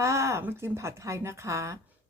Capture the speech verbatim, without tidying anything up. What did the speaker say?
มากินผัดไทยนะคะ